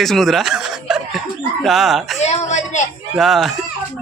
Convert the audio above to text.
ముద్ర. ఏమో వదిలే. ఆ.